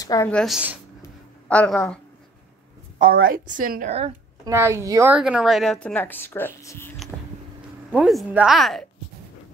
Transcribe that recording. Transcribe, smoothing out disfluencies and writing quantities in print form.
Describe this. I don't know. Alright, Cinder. Now you're gonna write out the next script. What was that?